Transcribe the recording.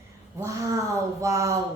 Wow wow.